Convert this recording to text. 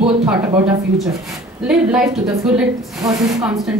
Both thought about our future. Live life to the fullest was his constant.